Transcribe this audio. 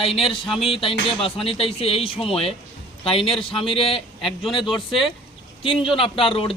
তাইনের স্বামী তাইনরে বাঁচানি তাইছে। এই সময়ে তাইনের স্বামীরে একজনে ধরছে, তিনজন আপনার রড।